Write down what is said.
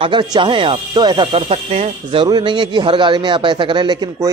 अगर चाहें आप तो ऐसा कर सकते हैं, ज़रूरी नहीं है कि हर गाड़ी में आप ऐसा करें, लेकिन कोई।